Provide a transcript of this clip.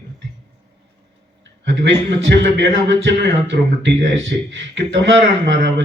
નથી. અદ્વૈતમાં છેલ્લે બેના વચ્ચેનો આંતરો મટી જાય છે કે તમારા અને મારા.